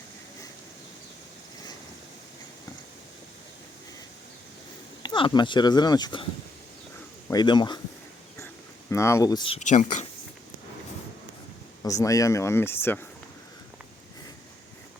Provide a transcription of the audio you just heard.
Ну, от ми через риночок вийдемо на вулицю Шевченка. Знайомі вам місця.